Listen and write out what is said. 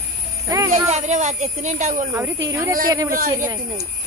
അവരെ എത്തുന്നുണ്ടാവുള്ളൂ. അവര് തിരൂരെത്തിയെന്നെ വിളിച്ചിരുന്നേ.